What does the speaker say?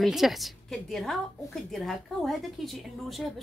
من التحت. كديرها وكدير هكا، وهذا كيجي على الوجه.